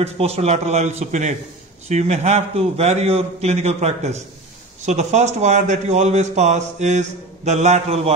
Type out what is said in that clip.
It's posterolateral, I will supinate. So you may have to vary your clinical practice. So the first wire that you always pass is the lateral wire.